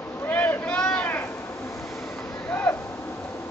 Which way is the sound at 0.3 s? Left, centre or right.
Left.